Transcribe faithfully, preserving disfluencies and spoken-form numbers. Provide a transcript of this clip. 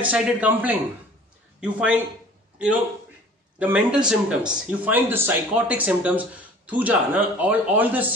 Sided complaint. You find, you know, the mental symptoms, you find the psychotic symptoms, Thuja, na, all, all the